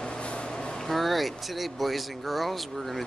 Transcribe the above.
Alright, today, boys and girls, we're going to